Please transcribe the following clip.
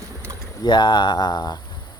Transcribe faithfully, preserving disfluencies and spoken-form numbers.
이야.